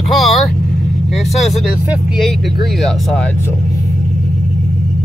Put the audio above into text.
Car. It says it is 58 degrees outside, so.